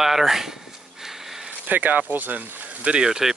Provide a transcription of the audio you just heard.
Ladder, pick apples and videotape.